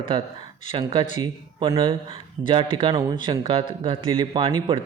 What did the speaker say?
शंखाची पन्हळ, ज्या ठिकाणाहून शंखात घातलेले पाणी पडते.